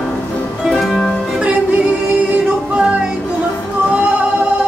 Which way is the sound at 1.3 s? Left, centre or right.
Right.